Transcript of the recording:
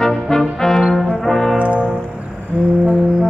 (no speech)